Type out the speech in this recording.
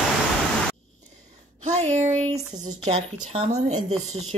Hi Aries, this is Jackie Tomlin and this is your